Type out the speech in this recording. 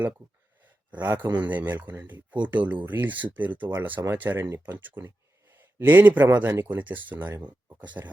రాకముందే మేల్కొనండి. ఫోటోలు, రీల్స్ పేరుతో వాళ్ళ సమాచారాన్ని పంచుకుని లేని ప్రమాదాన్ని కొని తెస్తున్నారేమో ఒక్కసారి.